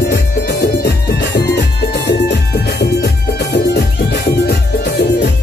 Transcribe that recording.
(no speech)